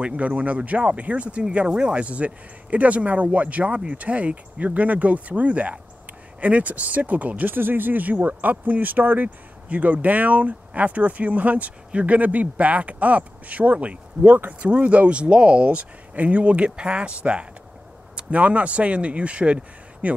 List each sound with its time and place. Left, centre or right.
0.0 s speech: right
1.7 s speech: right
2.0 s speech: right
7.4 s speech: right
9.7 s speech: right